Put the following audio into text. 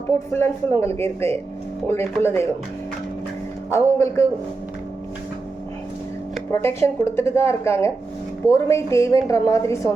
Support full and full உங்களுக்கு இருக்குது. உங்களுடைய குலதெய்வம் அவங்க உங்களுக்கு ப்ரொடெக்ஷன் கொடுத்துட்டு தான் இருக்காங்க. பொறுமை தேவைன்ற மாதிரி.